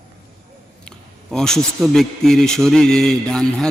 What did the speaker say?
অসুস্থ ব্যক্তির শরীরে ডান হাত।